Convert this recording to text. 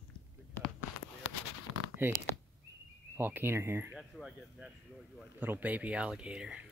Hey, Paul Keener here. Little baby alligator.